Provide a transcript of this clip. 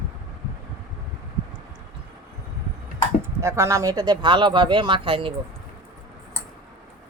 এখন আমি এটাতে ভালোভাবে মাখায় নিব।